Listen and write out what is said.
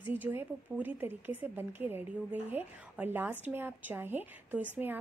जो है वो पूरी तरीके से बनके रेडी हो गई है। और लास्ट में आप चाहें तो इसमें आप